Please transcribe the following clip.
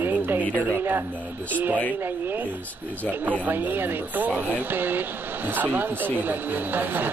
Little meter up on the display is up beyond the number 5. And so you can see that the